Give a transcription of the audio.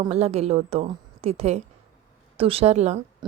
गेलो होतो. तिथे तुषारला.